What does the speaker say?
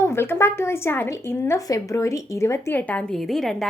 Welcome back to my channel. ഇന്ന് ഫെബ്രുവരി 28-ാം തീയതി.